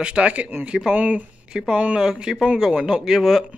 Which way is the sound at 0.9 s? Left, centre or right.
Right.